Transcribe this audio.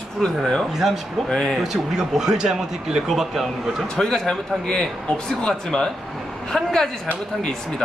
30% 되나요? 20, 30%? 네. 도대체 우리가 뭘 잘못했길래 그거밖에 안 오는 거죠? 저희가 잘못한 게 없을 것 같지만 한 가지 잘못한 게 있습니다.